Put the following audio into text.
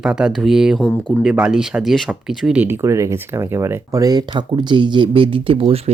পাতা ধুয়ে হোমকুণ্ডে বালি সাজিয়ে সবকিছুই রেডি করে রেখেছিলাম একেবারে। পরে ঠাকুর যেই যে বেদিতে বসবে।